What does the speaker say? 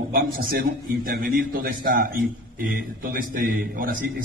Vamos a hacer intervenir todo este, ahora sí,